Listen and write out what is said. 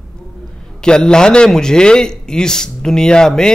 कि अल्लाह ने मुझे इस दुनिया में।